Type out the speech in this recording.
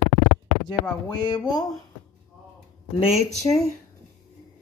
Lleva huevo, leche.